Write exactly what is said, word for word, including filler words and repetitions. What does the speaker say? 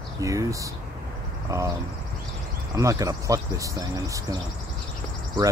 use. Um, I'm not gonna pluck this thing. I'm just gonna